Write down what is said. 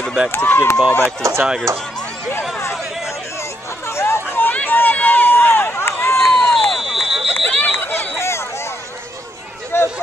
Give the ball back to the Tigers.